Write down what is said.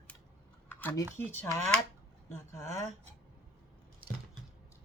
อันนี้ที่ชาร์จนะคะ